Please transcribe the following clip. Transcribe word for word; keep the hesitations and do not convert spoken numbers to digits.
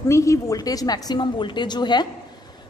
उतनी ही voltage, maximum voltage जो है।